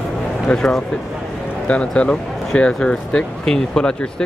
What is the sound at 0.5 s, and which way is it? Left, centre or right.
Speech, centre.